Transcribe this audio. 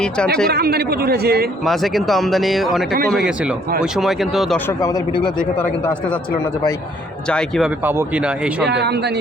চান্সে। এখন আমদানি প্রচুর হয়েছে। মাঝে কিন্তু আমদানি অনেকটা কমে গেছিল। ওই সময় কিন্তু দর্শক আমাদের ভিডিওগুলো দেখে তারা কিন্তু আসতে চাচ্ছিল না যে ভাই যাই কিভাবে পাবো কিনা এই সন্দেহ। আমদানি।